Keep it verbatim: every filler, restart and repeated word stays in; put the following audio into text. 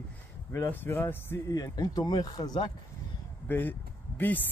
ולספירה C E. אני תומך חזק ב-B C.